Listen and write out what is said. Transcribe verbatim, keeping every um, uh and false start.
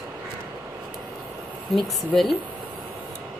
Mix well.